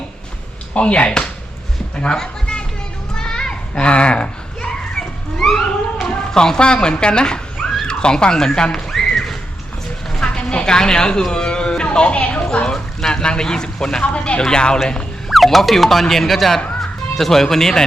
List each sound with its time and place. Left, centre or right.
0.7 s speech: left
2.1 s music: centre
3.2 s children playing: centre
5.5 s a sound: centre
6.1 s speech: centre
8.9 s a sound: centre
10.2 s a sound: left
12.7 s speech: centre
14.0 s speech: left
15.3 s speech: centre